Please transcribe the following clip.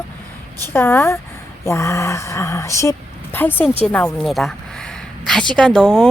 키가 약 18cm 나옵니다. 가지가 너무